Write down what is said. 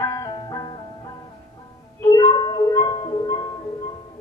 (no speech)